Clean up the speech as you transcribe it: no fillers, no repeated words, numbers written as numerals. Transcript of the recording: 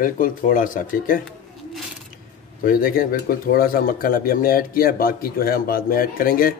बिल्कुल थोड़ा सा, ठीक है। तो ये देखें बिल्कुल थोड़ा सा मक्खन अभी हमने ऐड किया है, बाकी जो है हम बाद में ऐड करेंगे।